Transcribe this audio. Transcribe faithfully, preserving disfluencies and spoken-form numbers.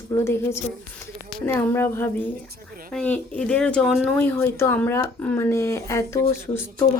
দেখেছো, মানে আমরা ভাবি মানে এদের জন্যই হয়তো আমরা মানে এত সুস্থ।